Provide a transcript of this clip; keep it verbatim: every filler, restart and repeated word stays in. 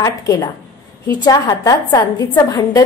केला. हिच्या हातात चांदीचं भांड.